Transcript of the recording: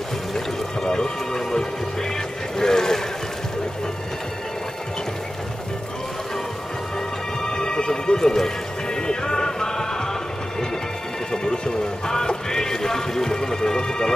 Και να χαλαρώσω και να βοηθήσω. Λέω εγώ. Προσωπικότητα. Μήπως θα μπορούσε να σε βοηθήσει λίγο με αυτό να κρατάσω καλά.